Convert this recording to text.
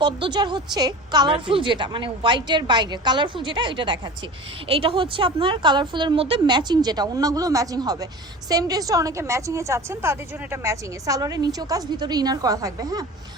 পদ্মজার হচ্ছে কালারফুল যেটা, মানে হোয়াইটের বাইরে কালারফুল যেটা, এটা দেখাচ্ছি। এইটা হচ্ছে আপনার কালারফুলের মধ্যে ম্যাচিং যেটা, অন্যগুলো ম্যাচিং হবে। সেম ড্রেসটা অনেকে ম্যাচিং এ চাচ্ছেন, তাদের জন্য এটা ম্যাচিং এ। সালোয়ারের নিচেও কাজ, ভিতরে ইনার করা থাকবে। হ্যাঁ।